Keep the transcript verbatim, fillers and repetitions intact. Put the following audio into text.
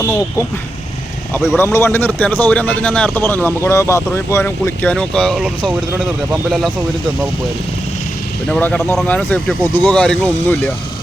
നോക്കും. അപ്പോൾ ഇവിടെ നമ്മൾ വണ്ടി നിർത്തിയതിന്റെ സൗകര്യം എന്താ വെച്ചാൽ, ഞാൻ നേരത്തെ പറഞ്ഞു, നമുക്കിവിടെ ബാത്റൂമിൽ പോകാനും കുളിക്കാനും ഒക്കെ ഉള്ളൊരു സൗകര്യത്തിന് വേണ്ടി നിർത്തി. പമ്പിലെല്ലാ സൗകര്യം തന്നു പമ്പുകാർ. പിന്നെ ഇവിടെ കിടന്നുറങ്ങാനും സേഫ്റ്റി, കൊതുകോ കാര്യങ്ങളോ ഒന്നുമില്ല.